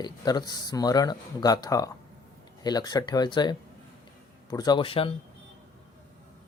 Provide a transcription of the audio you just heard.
तर स्मरण गाथा, हे लक्षात ठेवायचं आहे. पुढचा क्वेश्चन.